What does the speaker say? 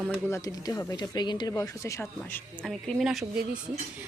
সময়গুলোতে দিতে হবে। এটা প্রেগনেন্টের বয়স হচ্ছে 7 মাস। আমি কৃমিনাশক দিয়ে দিছি।